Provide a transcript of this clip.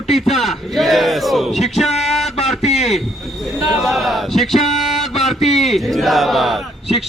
चा विजय असो. शिक्षक भारती, शिक्षक भारती. जिंदाबाद. शिक्षक.